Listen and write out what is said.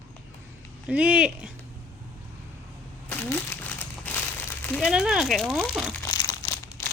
Ali. Hmm? Hindi na na kay oh.